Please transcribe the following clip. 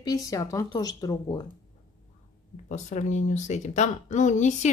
50, он тоже другой по сравнению с этим. Там, ну, не сильно.